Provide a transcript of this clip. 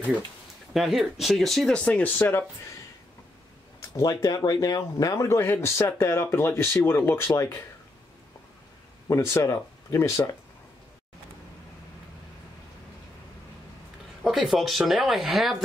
Here. Now here, so you can see this thing is set up like that right now. Now I'm going to go ahead and set that up and let you see what it looks like when it's set up. Give me a sec. Okay, folks, so now I have